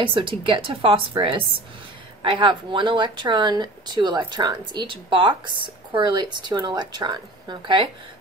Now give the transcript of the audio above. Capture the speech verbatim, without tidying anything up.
So to get to phosphorus, I have one electron, two electrons. Each box correlates to an electron, okay?